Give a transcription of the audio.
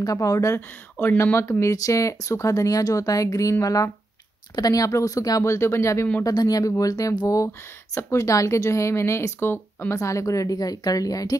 का पाउडर और नमक, मिर्चें, सूखा धनिया जो होता है ग्रीन वाला, पता नहीं आप लोग उसको क्या बोलते हो, पंजाबी में मोटा धनिया भी बोलते हैं, वो सब कुछ डाल के जो है मैंने इसको मसाले को रेडी कर लिया है, ठीक।